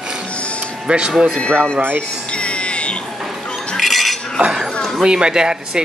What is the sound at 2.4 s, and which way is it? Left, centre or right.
Music, left.